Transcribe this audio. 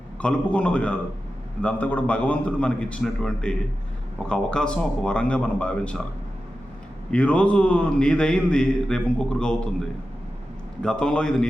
కలుపుకున్నది కాదు. ఇదంతా కూడా భగవంతుడు మనకి ఇచ్చినటువంటి ఒక అవకాశం, ఒక వరంగా మనం భావించాలి. ఈరోజు నీదయింది రేపు ఇంకొకరికి అవుతుంది. గతంలో ఇది నీ.